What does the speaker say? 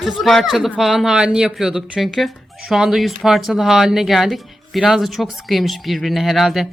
30 parçalı falan halini yapıyorduk çünkü. Şu anda 100 parçalı haline geldik. Biraz da çok sıkıymış birbirine herhalde.